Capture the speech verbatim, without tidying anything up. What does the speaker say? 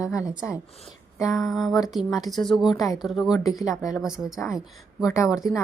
घालायचा आहे. त्यावरती मातीचा जो घोट आहे तर तो घोट देखील आपल्याला बसवायचा आहे. घोटावरती.